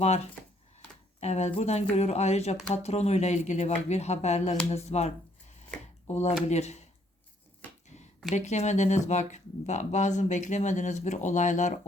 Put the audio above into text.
Var. Evet, buradan görüyorum ayrıca patronuyla ilgili bak bir haberleriniz var olabilir. Beklemediğiniz bak bazen beklemediğiniz bir olaylar.